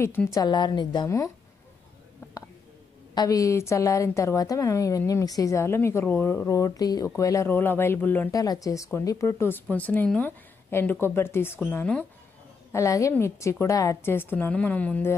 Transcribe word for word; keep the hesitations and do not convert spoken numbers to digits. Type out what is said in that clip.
వీటిని చల్లారనిద్దాము. అవి చల్లారిన తర్వాత మనం ఇవన్నీ మిక్సీ జార్లో మీకు రో రోటి ఒకవేళ రోల్ అవైలబుల్ ఉంటే అలా చేసుకోండి. ఇప్పుడు టూ స్పూన్స్ నేను ఎండు కొబ్బరి తీసుకున్నాను. అలాగే మిర్చి కూడా యాడ్ చేస్తున్నాను. మనం ముందు.